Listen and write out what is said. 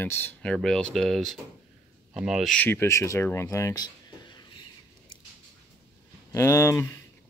Everybody else does. I'm not as sheepish as everyone thinks.